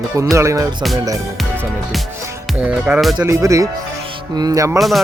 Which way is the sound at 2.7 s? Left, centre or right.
Centre.